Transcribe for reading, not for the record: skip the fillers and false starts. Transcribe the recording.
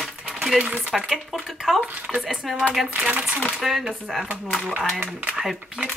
Wieder dieses Baguettebrot gekauft. Das essen wir mal ganz gerne zum Grillen. Das ist einfach nur so ein halbiert.